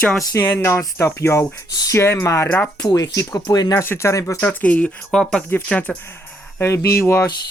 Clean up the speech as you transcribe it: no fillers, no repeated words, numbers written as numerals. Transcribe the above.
Wciąż nie non stop, yo. Siema, rapuje, hip-hopuje nasze czarnej białostockiej, chłopak, dziewczęca, miłość.